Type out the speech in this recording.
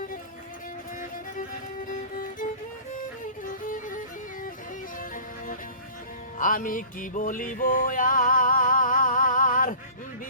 আমি কি বলিব আর?